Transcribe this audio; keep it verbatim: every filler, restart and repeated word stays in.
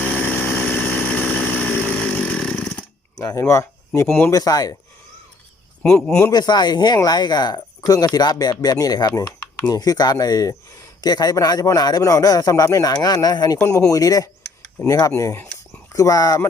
นะเห็นว่านี่ผมหมุนไปใส่ หมุนหมุนไปใส่แห้งไรกับเครื่องกระสิรับแบบแบบนี้เลยครับนี่นี่คือการไอ้แก้ไขปัญหาเฉพาะหน้าได้อพี่น้องเด้อสำหรับในหนางานนะอันนี้คนบ่ฮู้อีหลีเด้ นี่ครับนี่ คือว่ามัน